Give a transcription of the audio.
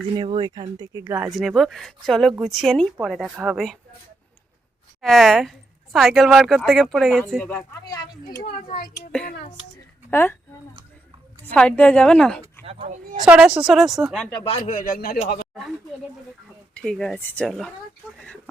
নেবো এখান থেকে, গাছ নেব। চলো গুছিয়ে নিই, পরে দেখা হবে। হ্যাঁ, সাইকেল বার করতে গিয়ে পড়ে গেছে। হ্যাঁ, সাইড দেওয়া যাবে না, সরে এসো, সরে এসো। ঠিক আছে, চলো।